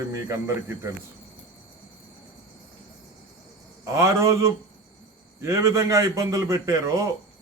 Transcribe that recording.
మీకు అందరికీ తెలుసు. ఆ రోజు ఏ విధంగా ఇబ్బందులు పెట్టారో.